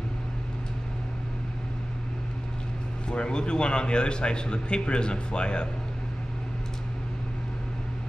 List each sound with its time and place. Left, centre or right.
3.1 s a man's voice: left